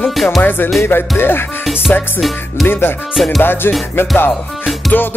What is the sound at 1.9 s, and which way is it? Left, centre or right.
Music, left.